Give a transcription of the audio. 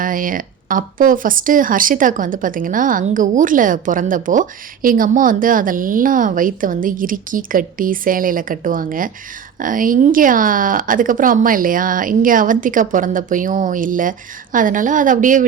அப்போது ஃபஸ்ட்டு ஹர்ஷிதாவுக்கு வந்து பார்த்திங்கன்னா அங்கே ஊரில் பிறந்தப்போ எங்கள் அம்மா வந்து அதெல்லாம் வயிற்றை வந்து இறுக்கி கட்டி சேலையில் கட்டுவாங்க. இங்கே அதுக்கப்புறம் அம்மா இல்லையா, இங்கே அவந்திகா பிறந்தப்பையும் இல்லை, அதனால் அதை அப்படியே.